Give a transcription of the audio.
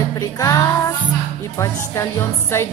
Приказ, и почтальон.